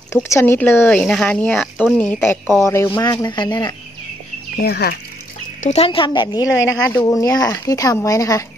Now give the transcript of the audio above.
ทุกชนิดเลยนะคะ เนี่ยต้นนี้แตกกอเร็วมากนะคะเนี่ยค่ะ ทุกท่านทำแบบนี้เลยนะคะ ดูเนี่ยค่ะ ที่ทำไว้นะคะ